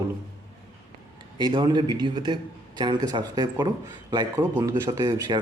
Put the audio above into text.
এই ধরনের ভিডিও পেতে চ্যানেলকে সাবস্ক্রাইব করো, লাইক করো, বন্ধুদের সাথে শেয়ার।